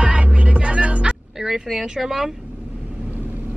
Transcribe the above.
Are you ready for the intro, Mom?